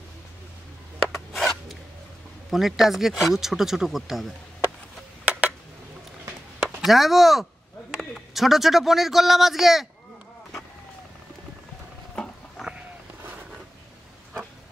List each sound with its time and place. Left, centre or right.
1.1 s filing: centre
2.5 s speech: centre
5.2 s a sound: right
6.6 s speech: centre
12.6 s sheep: centre